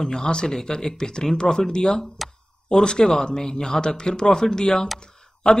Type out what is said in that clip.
यहाँ से लेकर एक बेहतरीन प्रॉफिट दिया और उसके बाद में यहाँ तक फिर प्रॉफिट दिया। अब।